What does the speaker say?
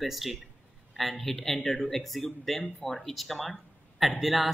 Paste it and hit enter to execute them for each command. At the last,